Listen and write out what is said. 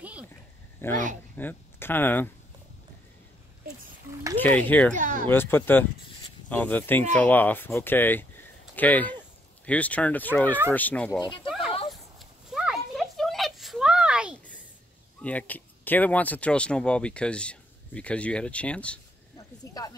Pink. Yeah, it kind of. Okay, here. Let's put the. Oh, the thing fell off. Okay. Okay. Whose turn to throw his first snowball? Did you get the balls? Yeah, just you try. Yeah, Caleb wants to throw a snowball because you had a chance. No, because he got me.